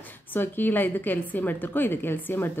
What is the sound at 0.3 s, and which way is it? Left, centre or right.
A woman's voice, left.